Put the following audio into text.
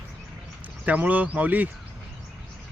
त्यामुळं माऊली.